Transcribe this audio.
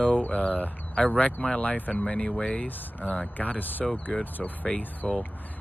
I wrecked my life in many ways. God is so good, so faithful.